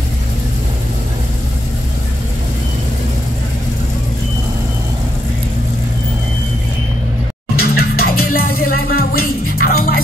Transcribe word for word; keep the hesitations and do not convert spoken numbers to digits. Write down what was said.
I get loud just like my weed. I don't watch.